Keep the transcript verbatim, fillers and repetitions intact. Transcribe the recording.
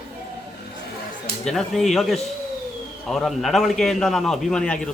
ಜನಸ್ನೇಹಿ ಯೋಗೇಶ್ ಅವರ ನಡವಳಿಕೆಯಿಂದ ನಾನು ಅಭಿಮಾನಿಯಾಗಿರೋದು.